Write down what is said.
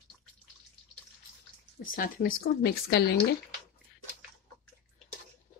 साथ में इसको मिक्स कर लेंगे।